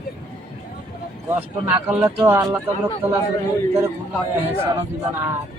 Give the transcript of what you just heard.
কষ্ট না করলে তো আল্লাহ তাবারক তাআলা দুনিয়ার ভিতরে কোনো এহসানও দিবে না।